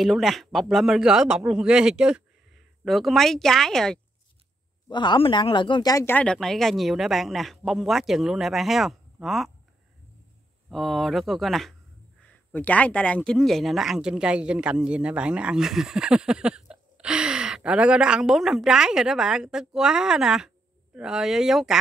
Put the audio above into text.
Luôn nè, bọc lại mình gỡ bọc luôn ghê thiệt chứ. Được có mấy trái rồi. Bữa hổm mình ăn là có một trái, trái đợt này ra nhiều nữa bạn nè, bông quá chừng luôn nè bạn thấy không? Đó. Ồ, đó coi coi nè. Rồi trái người ta đang chín vậy nè, nó ăn trên cây trên cành gì nè bạn, nó ăn. Rồi đó nó ăn 4-5 trái rồi đó bạn, tức quá nè. Rồi dấu cả.